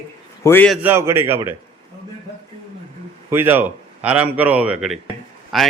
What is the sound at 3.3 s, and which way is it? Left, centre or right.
A man's voice, centre.